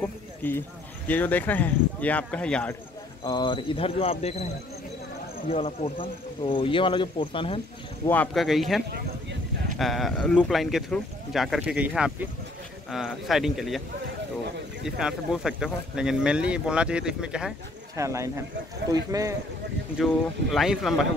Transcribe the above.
कि ये जो देख रहे हैं ये आपका है यार्ड, और इधर जो आप देख रहे हैं ये वाला पोर्शन, तो ये वाला जो पोर्शन है वो आपका गई है लूप लाइन के थ्रू जा कर के गई है आपकी साइडिंग के लिए। तो इस कारण से बोल सकते हो, लेकिन मेनली बोलना चाहिए तो इसमें क्या है, 6 लाइन है। तो इसमें जो लाइन्स नंबर है।